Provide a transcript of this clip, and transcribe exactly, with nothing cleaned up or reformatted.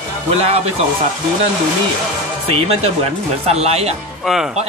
เวลาเอาไปส่องสัตว์ดูนั่นดูนี่ สีมันจะเหมือนเหมือน sunlight อ่ะ เออ เพราะ